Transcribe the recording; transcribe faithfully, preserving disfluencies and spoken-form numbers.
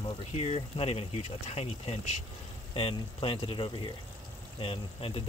Over here, not even a huge, a tiny pinch, and planted it over here. And I did